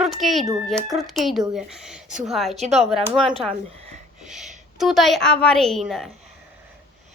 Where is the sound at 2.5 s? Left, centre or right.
Right.